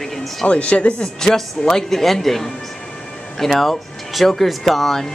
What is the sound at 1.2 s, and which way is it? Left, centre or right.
Speech, centre.